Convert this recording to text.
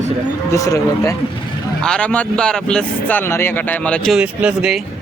दुसरं वेत आहे. आरामात 12 प्लस चालणार एका टायमाला, 24 प्लस गाई.